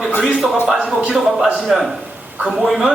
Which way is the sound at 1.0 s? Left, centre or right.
Centre.